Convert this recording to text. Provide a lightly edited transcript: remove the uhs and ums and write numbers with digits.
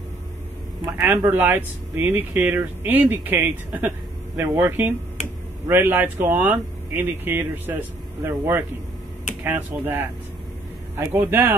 My amber lights, the indicators indicate they're working. Red lights go on, indicator says they're working. Cancel that. I go down.